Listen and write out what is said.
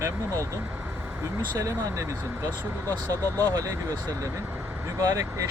Memnun oldum. Ümmü Seleme annemizin Resulullah sallallahu aleyhi ve sellemin mübarek